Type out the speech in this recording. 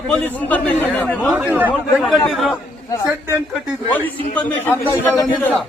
Police information. ಹೆಂಗ್ ಕಟ್ಟಿದ್ರು shed? ಹೆಂಗ್ ಕಟ್ಟಿದ್ರು? Police information.